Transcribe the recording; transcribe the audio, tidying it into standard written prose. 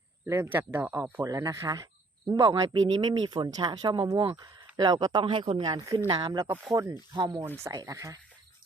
เริ่มจับดอกออกผลแล้วนะคะผมบอกไงปีนี้ไม่มีฝนชะช่อมะม่วง เราก็ต้องให้คนงานขึ้นน้ำแล้วก็พ่นฮอร์โมนใส่นะคะ